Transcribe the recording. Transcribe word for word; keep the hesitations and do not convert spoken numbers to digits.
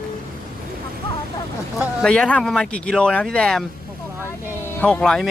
ระยะทางประมาณกี่กิโลนะพี่แซม หกร้อยเมตร หกร้อย